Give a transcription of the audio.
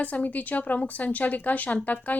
समितीच्या प्रमुख संचालिका शांताक्का.